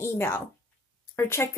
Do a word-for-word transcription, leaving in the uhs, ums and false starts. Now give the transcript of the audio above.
Email or check